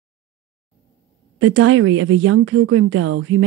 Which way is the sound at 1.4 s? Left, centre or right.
Right.